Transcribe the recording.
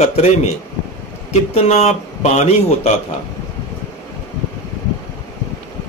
कतरे में कितना पानी होता था।